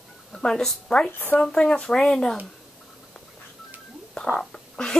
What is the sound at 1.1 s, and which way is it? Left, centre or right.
Speech, left.